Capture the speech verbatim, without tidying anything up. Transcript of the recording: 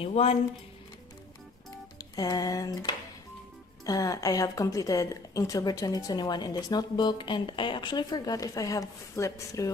One, and uh, I have completed Inktober twenty twenty-one in this notebook, and I actually forgot if I have flipped through.